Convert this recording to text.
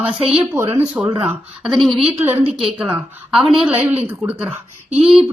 அவன் செய்ய போறேன்னு சொல்றான். அதை நீங்க வீட்டுல இருந்து கேட்கலாம். அவனே லைவ் லிங்க் கொடுக்கறான். ஏன்?